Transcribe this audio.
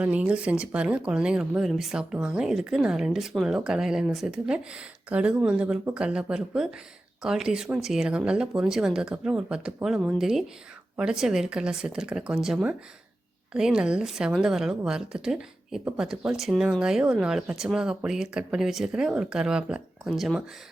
நீங்களும் செஞ்சு பாருங்கள், குழந்தைங்க ரொம்ப விரும்பி சாப்பிடுவாங்க. இதுக்கு நான் 2 ஸ்பூன் அளவு கடாயில் எண்ணெய் சேர்த்துக்கிறேன். கடுகு, உளுந்தப்பருப்பு, கடலப்பருப்பு, 1/4 டீஸ்பூன் சீரகம் நல்லா பொரிஞ்சு வந்ததுக்கப்புறம் ஒரு 10 போல் முந்திரி, உடச்ச வேர்க்கடலை சேர்த்துருக்கிறேன் கொஞ்சமாக. அதையும் நல்லா செவந்து வர அளவுக்கு வறுத்துட்டு இப்போ 10 போல் சின்ன வெங்காயம், ஒரு 4 பச்சை மிளகாய் பொடியை கட் பண்ணி வச்சுருக்கிறேன், ஒரு கருவேப்பிலை கொஞ்சமாக.